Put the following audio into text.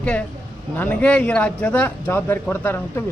ನನಗೆ ಈ ರಾಜ್ಯದ ಜವಾಬ್ದಾರಿ ಕೊಡ್ತಾರೆ ಅಂತ.